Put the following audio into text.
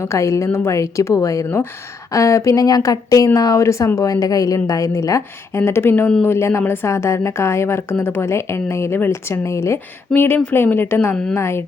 കയ്യിൽ നിന്നും വഴിക്ക് പോവായിരുന്നു. പിന്നെ ഞാൻ കട്ട് ചെയ്യുന്ന ആ ഒരു സംഭവം എന്റെ കയ്യിലുണ്ടായിരുന്നില്ല. എന്നിട്ട് പിന്നെ ഒന്നുമില്ല, നമ്മൾ സാധാരണ കായ വറുക്കുന്നത് പോലെ എണ്ണയിൽ, വെളിച്ചെണ്ണയിൽ മീഡിയം ഫ്ലെയിമിലിട്ട് നന്നായിട്ട്.